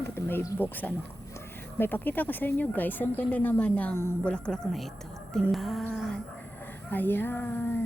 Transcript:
May buksan ako. May pakita ko sa inyo, guys. Ang ganda naman ng bulaklak na ito. Tingnan. Ayan.